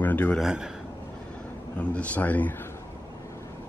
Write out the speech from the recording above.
I'm going to do it at. I'm deciding.